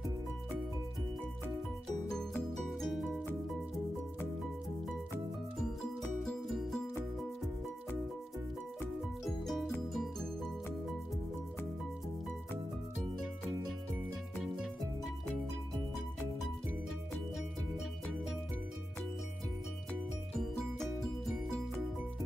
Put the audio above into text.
(no speech)